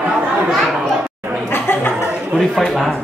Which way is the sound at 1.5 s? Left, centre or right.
Left.